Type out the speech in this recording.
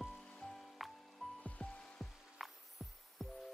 (no speech)